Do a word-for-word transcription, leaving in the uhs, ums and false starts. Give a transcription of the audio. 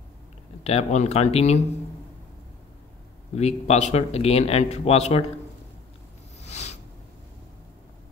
Tap on continue. Weak password, again enter password.